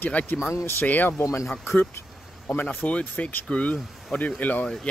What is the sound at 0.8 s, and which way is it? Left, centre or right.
Speech, left.